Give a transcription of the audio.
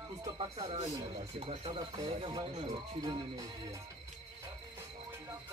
Custa pra caralho, mano. Você dá cada pega, vai, mano, tirando energia.